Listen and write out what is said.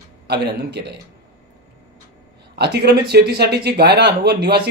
अभिनंदन केलं आहे. अतिक्रमित शेतीसाठीची गायरान व निवासी.